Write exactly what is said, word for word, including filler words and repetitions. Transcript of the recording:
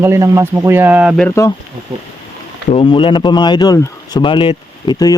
Tanggalin ang mask mo, Kuya Berto. Opo. So umulan na po, mga idol. Subalit ito yung